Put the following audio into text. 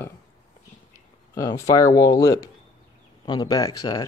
firewall lip on the back side.